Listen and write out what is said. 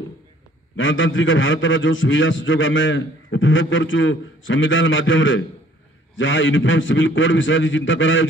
ଗଣତାନ୍ତ୍ରିକ ଭାରତର ଯେଉଁ ସୁବିଧା ସୁଯୋଗ ଆମେ ଉପଭୋଗ କରୁଛୁ ସମ୍ବିଧାନ ମାଧ୍ୟମରେ, ଯାହା uniform civil code ବିଷୟରେ ଚିନ୍ତା କରାଯାଉଛି।